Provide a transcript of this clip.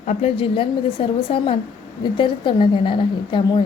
आपल्या जिल्ह्यांमध्ये सर्व सामान वितरित करण्यात येणार आहे. त्यामुळे.